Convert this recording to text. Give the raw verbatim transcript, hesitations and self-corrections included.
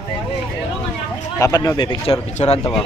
Dapat no be picture, picturean to mo.